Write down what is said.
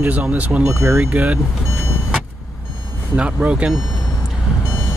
Hinges on this one look very good. Not broken.